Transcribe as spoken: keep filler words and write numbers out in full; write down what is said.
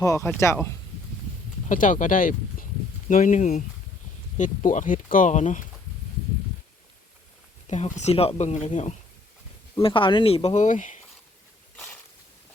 พ่อเขาเจ้า เขาเจ้าก็ได้ น้อยหนึ่ง เห็ดปวกเห็ดก่อเนาะ แต่เขาก็สิเลาะเบิ่งเลยพี่น้อง ไม่เขาเอาในหนีบ่เฮ้ย